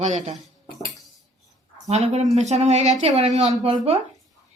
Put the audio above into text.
ভাজাটা ভালো করে মেশানো হয়ে গেছে। এবার আমি অল্প অল্প।